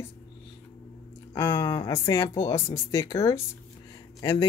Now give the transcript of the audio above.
A sample of some stickers. And